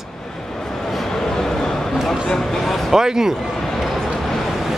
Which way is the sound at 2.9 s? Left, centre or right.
Centre.